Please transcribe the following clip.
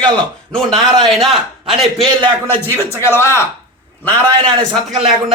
నువ్వు నారాయణ అనే పేరు లేకుండా జీవించగలవా? నారాయణ అనే సంతకం లేకుండా.